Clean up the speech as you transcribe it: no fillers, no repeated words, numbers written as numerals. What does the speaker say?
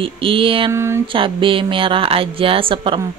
Jadiin cabai merah aja 1/4.